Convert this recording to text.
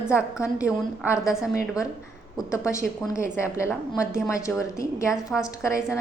झाकण ठेवून अर्धासा मिनिटभर उत्तप्पा शेकून घ्यायचा आहे आपल्याला मध्यम आचेवरती. गॅस फास्ट करायचा नाही.